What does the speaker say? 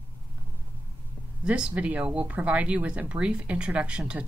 This video will provide you with a brief introduction to